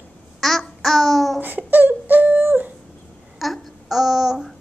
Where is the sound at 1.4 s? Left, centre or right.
Right.